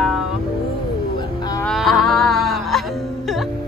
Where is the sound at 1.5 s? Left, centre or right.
Centre.